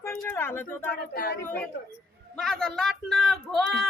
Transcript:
पंग झालं तो दारू पिऊन. माझं लाटणं घोर.